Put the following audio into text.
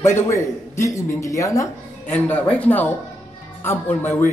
By the way, deal imeingiliana and right now I'm on my way.